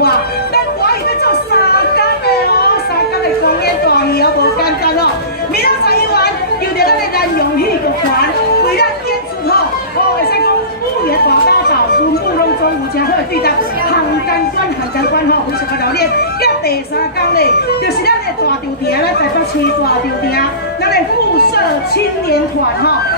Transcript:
咱歌戏欲做三工的哦，三工的公演大戏哦，无简单哦。明仔载一晚，由着咱的南阳戏剧团为咱演出吼，哦，会使讲武艺大打造，文武拢总有诚好的对答，行监官，行监官吼，非常的热闹。遐第三工咧，就是咱的大稻埕，咱台北市大稻埕，咱的附设青年团吼。